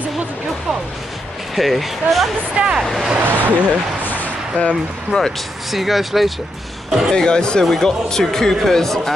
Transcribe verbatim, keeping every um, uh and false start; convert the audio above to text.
It wasn't your fault. Okay. They'll understand. Yeah. Um, right, see you guys later. Hey guys, so we got to Cooper's.